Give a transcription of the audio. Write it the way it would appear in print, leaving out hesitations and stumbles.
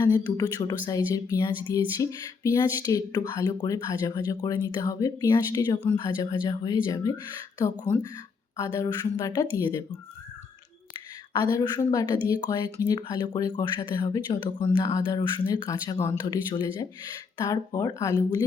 এখানে দুটো ছোটো সাইজের পেঁয়াজ দিয়েছি। পেঁয়াজটি একটু ভালো করে ভাজা ভাজা করে নিতে হবে। পেঁয়াজটি যখন ভাজা ভাজা হয়ে যাবে তখন আদা রসুন বাটা দিয়ে দেব। আদা রসুন বাটা দিয়ে কয়েক মিনিট ভালো করে কষাতে হবে যতক্ষণ না আদা রসুনের কাঁচা গন্ধটি চলে যায়। তারপর আলুগুলি।